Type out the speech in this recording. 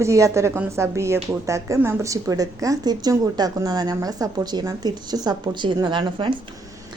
ചെയ്യാത്തവരൊക്കെ ഒന്ന് സബ് ചെയ്യുക, കൂട്ടാക്കുക, മെമ്പർഷിപ്പ് എടുക്കുക. തിരിച്ചും കൂട്ടാക്കുന്നതാണ് നമ്മളെ സപ്പോർട്ട് ചെയ്യുന്നത്, തിരിച്ചും സപ്പോർട്ട് ചെയ്യുന്നതാണ് ഫ്രണ്ട്സ്.